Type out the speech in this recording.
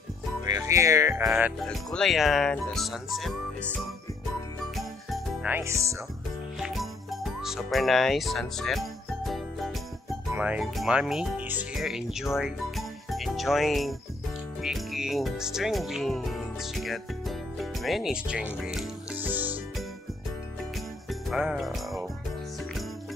We're here at the Gulayan. The sunset is so nice. So super nice sunset. My mommy is here enjoying picking string beans. She got many string beans. Wow.